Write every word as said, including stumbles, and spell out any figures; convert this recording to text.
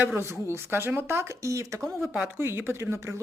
В розгул, скажімо так, і в такому випадку її потрібно приглушити.